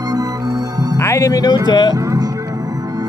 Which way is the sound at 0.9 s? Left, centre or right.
Left.